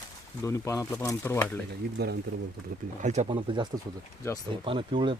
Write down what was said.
दोन्ही पानातलं पण अंतर वाढलंय. ईदभर अंतर होतं, खालच्या पानात तर जास्तच होतं. जास्त. हे पानं पिवळे.